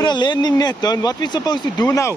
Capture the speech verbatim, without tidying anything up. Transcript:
The landing net, Don. What we supposed to do now?